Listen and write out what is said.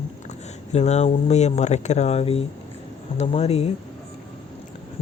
இல்லைனா உண்மையை மறைக்கிற ஆவி, அந்த மாதிரி.